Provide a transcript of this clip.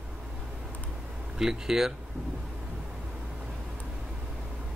Click here.